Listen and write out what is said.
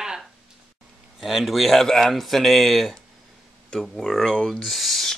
And we have Anthony, the world's